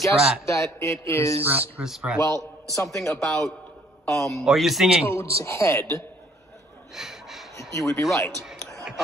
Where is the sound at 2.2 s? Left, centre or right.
Left.